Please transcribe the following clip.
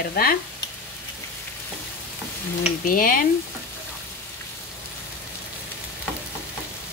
¿Verdad? Muy bien.